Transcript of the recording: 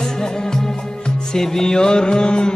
Seviyorum.